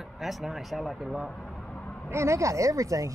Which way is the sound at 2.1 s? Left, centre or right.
Right.